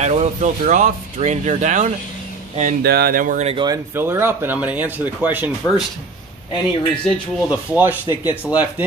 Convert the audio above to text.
That oil filter off, drained her down, and then we're going to go ahead and fill her up. And I'm going to answer the question first. Any residual, the flush that gets left